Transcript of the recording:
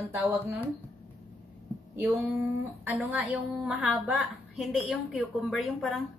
Ang tawag nun? Yung ano nga, yung mahaba. Hindi yung cucumber, yung parang